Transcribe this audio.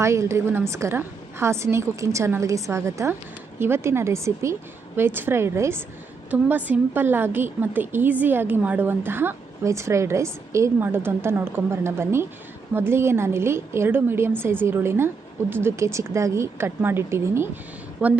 Hi, ಎಲ್ರಿಗೂ ನಮಸ್ಕಾರ. Hasini cooking ಚಾನಲ್ಗೆ ಸ್ವಾಗತ. ಇವತ್ತಿನ recipe veg fried rice. ತುಂಬ ಸಿಂಪಲ್ಲಾಗಿ ಮತ್ತು ಈಸಿಯಾಗಿ ಮಾಡುವಂತಹ veg fried rice ಹೇಗೆ ಮಾಡೋದು ಅಂತ ನೋಡ್ಕೊಂಬರೋಣ ಬನ್ನಿ. ಮೊದಲಿಗೆ ನಾನಿಲ್ಲಿ 2 ಮೀಡಿಯಮ್ ಸೈಜ್ ಈರುಳ್ಳಿನ ಉದ್ದುದ್ದಕ್ಕೆ ಚಿಕ್ಕದಾಗಿ ಕಟ್ ಮಾಡಿಟ್ಟಿದ್ದೀನಿ. ಒಂದು.